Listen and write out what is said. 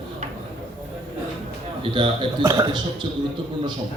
এটা একটি জাতির সবচেয়ে গুরুত্বপূর্ণ সম্পদ।